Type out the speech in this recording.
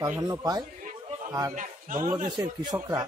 প্রাধান্য পায়। আর বঙ্গদেশের কৃষকরা।